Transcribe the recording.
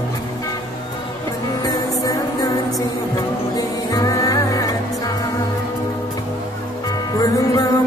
มันนานแสนนานที่เราได้แยกทาง เรื่องราว